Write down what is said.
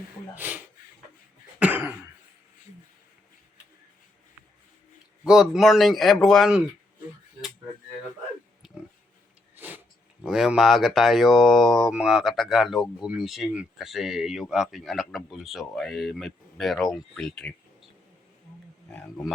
Good morning, everyone. Ngayon maaga tayo, mga Katagalog, gumising kasi yung aking anak na bunso ay may merong field trip. Ayan,